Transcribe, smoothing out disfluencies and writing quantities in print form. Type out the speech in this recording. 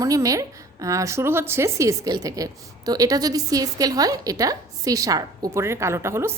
হারমোনিয়ামের শুরু হচ্ছে C scale থেকে। তো এটা যদি সি স্কেল হয়, এটা সি শার্প, উপরের কালোটা হলো।